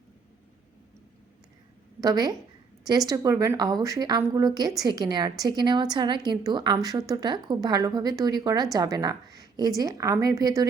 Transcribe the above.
তবে চেষ্টা করবেন অবশ্যই আমগুলোকে ছেঁকে নেওয়ার। ছেঁকে নেওয়া ছাড়া কিন্তু আমসত্ত্বটা খুব ভালোভাবে তৈরি করা যাবে না। এই যে আমের ভেতরে।